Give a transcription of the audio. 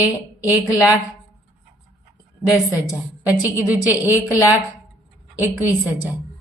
1,10,000. પછી કીધું છે 1,21,000.